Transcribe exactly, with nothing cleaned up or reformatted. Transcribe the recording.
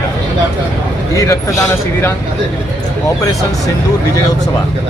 ಈ ರಕ್ತದಾನ ಶಿಬಿರ ಆಪರೇಷನ್ ಸಿಂಧೂರ್ ವಿಜಯೋತ್ಸವ.